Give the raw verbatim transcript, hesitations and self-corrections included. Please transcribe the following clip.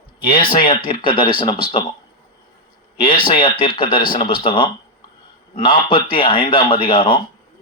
ஏசாயா தீர்க்க தரிசன புஸ்தகம், ஏசாயா தீர்க்க தரிசன புஸ்தகம் நாற்பத்தி ஐந்தாம் அதிகாரம்.